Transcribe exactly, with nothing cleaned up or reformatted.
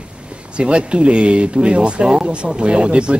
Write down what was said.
C'est vrai, tous les, tous les Oui, on enfants s'aide, on s'entraide, on oui, ont des petits.